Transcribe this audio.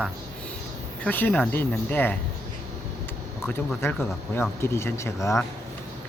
표시는 안 돼 있는데 그 정도 될 것 같고요. 길이 전체가.